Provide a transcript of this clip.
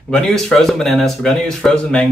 We're gonna use frozen bananas, we're gonna use frozen mangoes.